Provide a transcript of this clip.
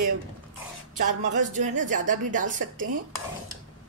चार मगज़ जो है ना ज़्यादा भी डाल सकते हैं।